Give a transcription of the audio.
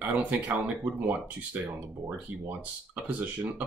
I don't think Kalanick would want to stay on the board. He wants a position of